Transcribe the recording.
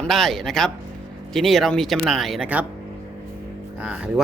ได้นะครับ ที่นี่เรามีจำหน่ายนะครับ หรือว่า